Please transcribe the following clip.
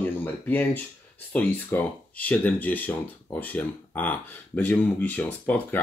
Numer 5, stoisko 78A. Będziemy mogli się spotkać.